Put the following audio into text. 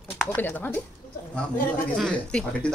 Open చేద్దామా అది? ముందు అన్నీ తీసి తీ. అక్కడ పెట్టిన.